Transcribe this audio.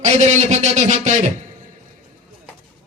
5ರಲ್ಲಿ ಪಂದ್ಯಾಟ ಸಾಗ್ತಾ ಇದೆ.